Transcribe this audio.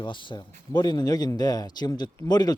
왔어요. 머리는 여기인데 지금 이제 머리를.